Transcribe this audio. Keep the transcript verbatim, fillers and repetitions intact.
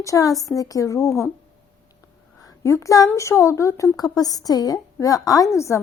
İçerisindeki ruhun yüklenmiş olduğu tüm kapasiteyi ve aynı zamanda.